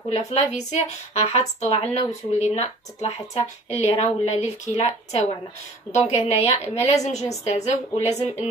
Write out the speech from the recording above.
ولا في la vessie راح تطلع لنا وتولي لنا تطلع حتى les reins ولا للكلى تاعنا. Donc هنايا ما لازمش نستهزئ ولازم.